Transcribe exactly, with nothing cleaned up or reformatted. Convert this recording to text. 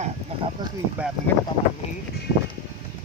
นะครับ ก็คืออีกแบบหนึงก็จะประมาณนี้